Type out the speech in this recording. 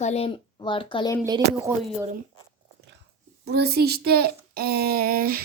Kalem var. Kalemleri bir koyuyorum. Burası işte.